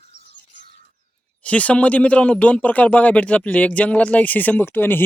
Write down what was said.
शिसममध्ये मित्रांनो दोन प्रकार बघायला भेटतात आपले, एक जंगलातला एक शिसम बघतो आणि.